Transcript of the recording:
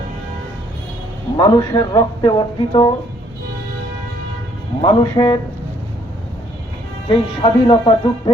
মানুষের রক্তে অর্জিত, মানুষের যেই স্বাধীনতা যুদ্ধে।